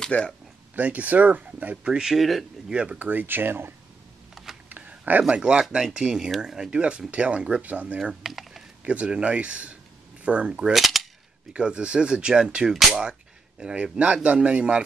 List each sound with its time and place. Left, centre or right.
0.1 s speech: left
0.7 s speech: right
1.9 s speech: centre
2.1 s speech: centre
2.7 s speech: centre
3.0 s speech: right
4.6 s a sound: right
5.3 s speech: centre
8.0 s a sound: centre
8.8 s speech: centre
10.7 s cap gun: centre
11.5 s speech: centre